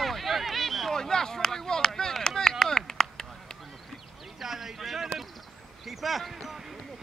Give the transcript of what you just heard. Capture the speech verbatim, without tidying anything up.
Keep going, that's what we want, bit of commitment. Keeper.